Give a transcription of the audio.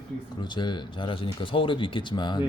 그리고 제일 잘하시니까 서울에도 있겠지만.